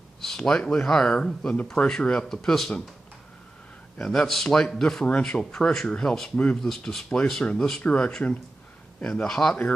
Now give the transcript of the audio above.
slightly higher than the pressure at the piston. And that slight differential pressure helps move this displacer in this direction and the hot air